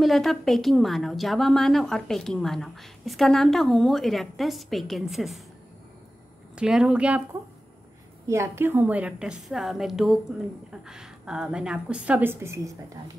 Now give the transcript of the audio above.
मिला था पेकिंग मानव, जावा मानव और पेकिंग मानव। इसका नाम था होमो इरेक्टस पेकिंसिस। क्लियर हो गया आपको? ये आपके होमो इरेक्टस में दो मैंने आपको सब स्पीसीज बता दी।